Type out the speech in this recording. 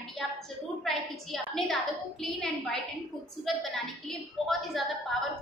आप ज़रूर ट्राई कीजिए अपने दांतों को clean and white and खूबसूरत बनाने के लिए। बहुत ही ज़्यादा पावरफुल।